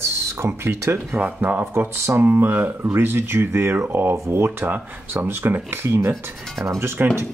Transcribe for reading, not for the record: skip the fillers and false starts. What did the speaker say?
Completed. Right now I've got some residue there of water, so I'm just going to clean it, and I'm just going to